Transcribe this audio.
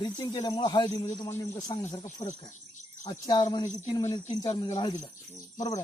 Drenching केल्यामुळे हळदीमध्ये तुम्हाला नेमकं सांगण्यासारखा फरक काय? आज 4 महिन्याची, 3 महिने, 3-4 महिने हळदीला, बरोबर आहे.